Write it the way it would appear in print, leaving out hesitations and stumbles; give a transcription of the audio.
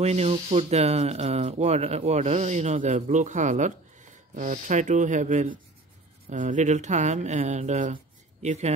When you put the water, you know, the blue color, try to have a little time, and you can.